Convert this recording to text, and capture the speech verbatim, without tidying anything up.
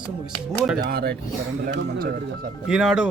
ఈనాడు.